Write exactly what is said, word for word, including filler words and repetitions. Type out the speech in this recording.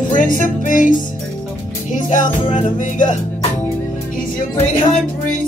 Prince of Peace. He's Alpha and Omega. He's your great high priest.